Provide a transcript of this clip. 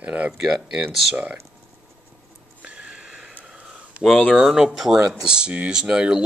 And I've got inside. Well, there are no parentheses. Now you're